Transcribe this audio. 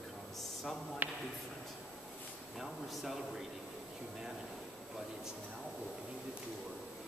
Becomes somewhat different. Now we're celebrating humanity, but it's now opening the door.